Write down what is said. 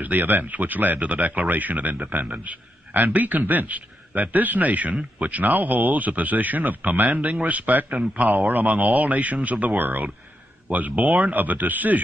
The events which led to the Declaration of Independence, and be convinced that this nation, which now holds a position of commanding respect and power among all nations of the world, was born of a decision.